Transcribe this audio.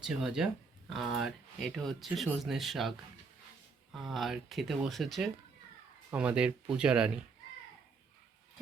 উচ্ছে ভাজা, আর এটা হচ্ছে সজনের শাক। আর খেতে বসেছে আমাদের পূজা রানী।